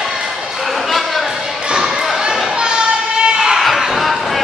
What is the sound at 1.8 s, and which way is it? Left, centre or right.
Basketball bounce, centre.